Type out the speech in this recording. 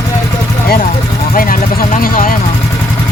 Ayan o. Okay, nalabas ang langis o. Ayan o.